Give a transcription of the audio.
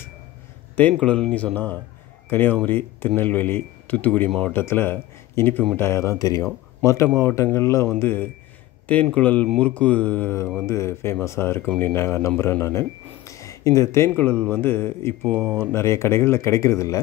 தேன் குழல்னு சொன்னால் கன்னியாகுமரி, திருநெல்வேலி, தூத்துக்குடி மாவட்டத்தில் இனிப்பு மிட்டாயாக தான் தெரியும். மற்ற மாவட்டங்களில் வந்து தேன்குழல் முறுக்கு வந்து ஃபேமஸாக இருக்கும்னு நான் நம்புகிறேன் நான். இந்த தேன்குழல் வந்து இப்போது நிறைய கடைகளில் கிடைக்கிறதில்ல.